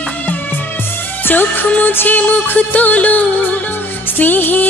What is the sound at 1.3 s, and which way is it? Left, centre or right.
Music, left.